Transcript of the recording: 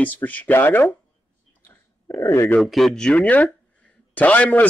For Chicago. There you go, Kid Jr. Timeless.